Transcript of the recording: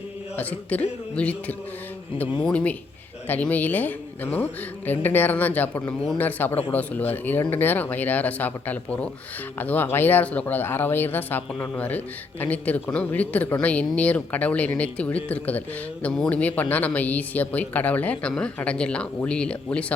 பசித்திரு, விழித்திரு. இந்த மூணுமே தனிமையில் நம்ம 2 நேரம் தான் சாப்பிடணும், 3 நேரம் சாப்பிடக்கூடாது சொல்லுவார். 2 நேரம் வயிறார சாப்பிட்டாலும் போதும். அதுவும் வயிறார சொல்லக்கூடாது, அரை வயிறு தான் சாப்பிட்ணுன்னுவார். தனித்திருக்கணும், விழித்திருக்கணும்னா எந்நேரம் கடவுளை நினைத்து விழித்திருக்குதல். இந்த மூணுமே பண்ணால் நம்ம ஈஸியாக போய் கடவுளை நம்ம அடைஞ்சிடலாம். ஒளியில் ஒளி.